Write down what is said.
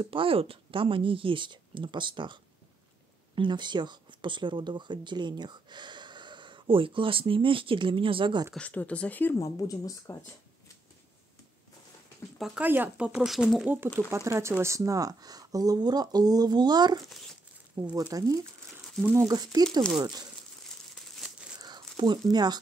Засыпают, там они есть на постах, на всех в послеродовых отделениях. Ой, классные, мягкие. Для меня загадка, что это за фирма. Будем искать. Пока я по прошлому опыту потратилась на Лавулар. Вот они много впитывают по мягким.